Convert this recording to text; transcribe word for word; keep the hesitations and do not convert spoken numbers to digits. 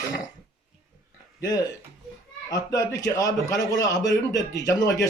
De hatta dedi ki abi karakola haber verin dedi. Jandarma.